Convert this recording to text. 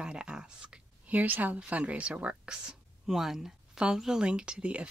To ask. Here's how the fundraiser works. 1. Follow the link to the